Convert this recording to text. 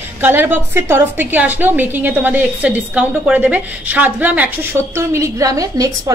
Colour বক্সের তরফ থেকে আসলেও মেকিং এ তোমাদের এক্সট্রা ডিসকাউন্টও করে দেবে। 7 গ্রাম 170 মিলিগ্রামের। নেক্সট।